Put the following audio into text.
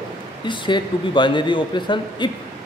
Is said to be binary operation if